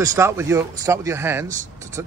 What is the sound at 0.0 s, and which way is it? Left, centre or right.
Speech, centre.